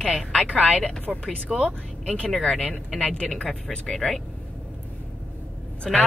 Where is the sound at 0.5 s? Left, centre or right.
Left.